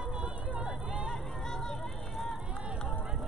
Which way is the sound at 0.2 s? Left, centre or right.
Right.